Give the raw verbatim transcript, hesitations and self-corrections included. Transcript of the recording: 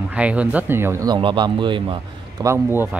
Hay hơn rất nhiều những dòng loa ba mươi mà các bác mua phải.